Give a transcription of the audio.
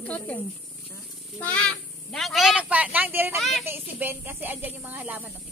Nang kaya nang di rin nagbiti si Ben kasi andyan yung mga halaman.